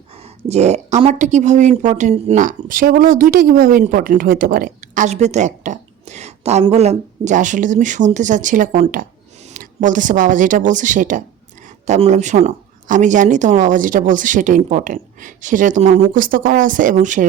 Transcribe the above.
যে আমারটা কীভাবে ইম্পর্টেন্ট না, সে বললো দুইটা কীভাবে ইম্পর্টেন্ট হইতে পারে, আসবে তো একটা। তা আমি বললাম যে আসলে তুমি শুনতে চাচ্ছিলে কোনটা? বলতেছে বাবা যেটা বলছে সেটা। তা আমি বললাম শোনো, আমি জানি তোমার বাবা যেটা বলছে সেটা ইম্পর্টেন্ট, সেটা তোমার মুখস্থ করা আছে এবং সে।